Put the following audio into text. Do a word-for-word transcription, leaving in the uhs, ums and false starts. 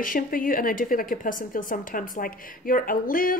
For you, and I do feel like your person feels sometimes like you're a little